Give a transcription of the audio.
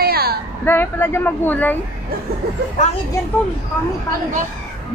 Dahil pala dyan magulay. Pangit yan, tol. Pangit, pangit.